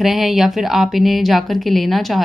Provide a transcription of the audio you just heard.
रहे हैं या फिर आप इन्हें जाकर के लेना चाह।